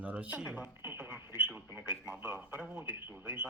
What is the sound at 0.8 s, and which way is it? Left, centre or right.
Speech, right.